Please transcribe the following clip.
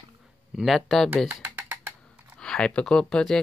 Next up is Hyperglow Project.